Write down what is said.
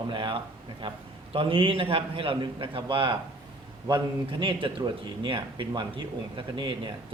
อมแล้วนะครับ ตอนนี้นะครับให้เรานึกนะครับว่า วันคเนศจตุรถีเนี่ยเป็นวันที่องค์พระคเนศเนี่ย